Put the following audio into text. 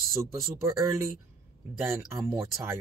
Super, super early, then I'm more tired.